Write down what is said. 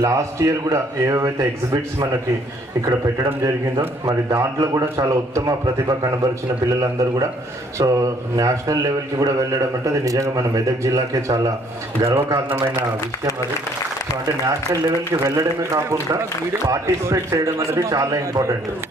Last year కూడా ఏవైతే exhibits మనకి ఇక్కడ పెట్టడం జరిగిందో, మరి దాంట్లో కూడా చాలా ఉత్తమ ప్రతిభ కనబరిచిన పిల్లలందరూ కూడా సో నేషనల్ లెవెల్కి కూడా వెళ్ళడం అంటే అది నిజంగా మన మెదక్ జిల్లాకే చాలా గర్వకారణమైన విషయం అది. సో అంటే నేషనల్ లెవెల్కి వెళ్ళడమే కాకుండా పార్టిసిపేట్ చేయడం అనేది చాలా ఇంపార్టెంట్.